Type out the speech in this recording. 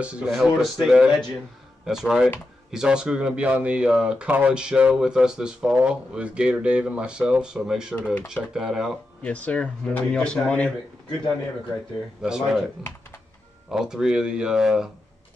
He's going to help us Florida State today. Legend. That's right. He's also going to be on the college show with us this fall with Gator Dave and myself, so make sure to check that out. Yes, sir. I'm gonna win y'all some money. Good dynamic right there. I like That's right. It. All three of the